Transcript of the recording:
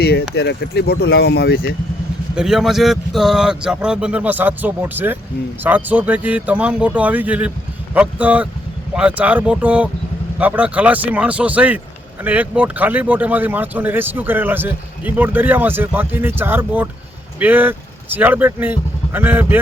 અત્યારે કેટલી બોટો લાવવામાં આવી છે? દરિયામાં જે જાફરાબાદ બંદરમાં 700 બોટ છે. 700 પૈકી તમામ બોટો આવી ગયેલી, ફક્ત ચાર બોટો આપણા ખલાસી માણસો સહિત અને એક બોટ ખાલી બોટ, એમાંથી માણસોને રેસ્ક્યુ કરેલા છે. એ બોટ દરિયામાં છે. બાકીની ચાર બોટ, બે શિયાળબેટની અને બે